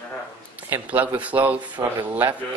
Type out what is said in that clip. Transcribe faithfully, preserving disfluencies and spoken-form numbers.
And plug will flow from the left.